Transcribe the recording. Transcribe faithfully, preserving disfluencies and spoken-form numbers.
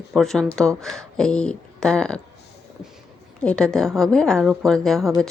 পর্যন্ত এই তা এটা দেওয়া হবে, আর উপরে দেওয়া হবে।